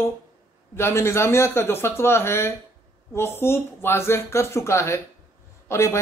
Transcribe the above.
जामिया निज़ामिया का जो फतवा है वो खूब वाज़ेह कर चुका है और ये।